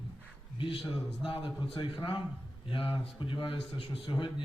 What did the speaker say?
Більше знали про цей храм. Я сподіваюся, що сьогодні.